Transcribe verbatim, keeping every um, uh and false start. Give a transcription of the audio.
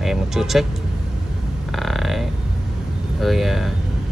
Em chưa check. Đấy. Hơi.